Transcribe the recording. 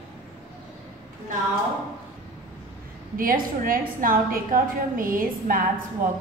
Now, dear students, now take out your Maze Maths workbook.